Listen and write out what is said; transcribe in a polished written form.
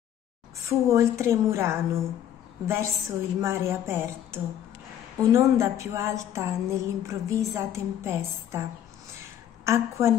Fu oltre Murano, verso il mare aperto, un'onda più alta nell'improvvisa tempesta, acqua.